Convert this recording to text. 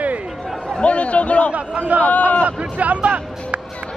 오른쪽으로. 깜각, 깜각, 그렇지, 안발.